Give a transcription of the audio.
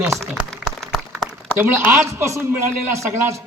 असतं. त्यामुळे आजपासून मिळालेला सगळा.